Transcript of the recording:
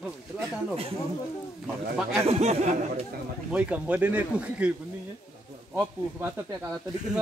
Terus ata no. Moi kam hode ne ku ke buni ya. Opu, wata pea kala tadi kan.